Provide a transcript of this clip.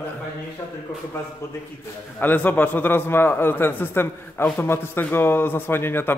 Fajniejsza tylko chyba z bodykity. Ale zobacz, od razu ma ten system automatycznego zasłaniania.